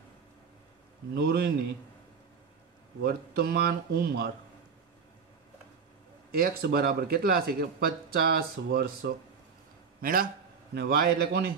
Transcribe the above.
નૂરીની વર્તમાન ઉંમર એક્સ બરાબર કેટલા હશે કે 50 વર્ષ મેળા. અને વાય એટલે કોની?